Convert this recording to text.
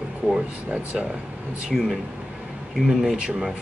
Of course, that's human nature, my